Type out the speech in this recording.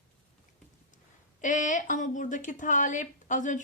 Ama buradaki talep az önce.